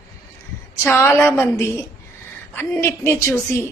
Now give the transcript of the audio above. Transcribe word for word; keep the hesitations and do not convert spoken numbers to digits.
చాలామంది అన్నిటినీ చూసి.